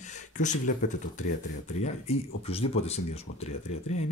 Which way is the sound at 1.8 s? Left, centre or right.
Centre.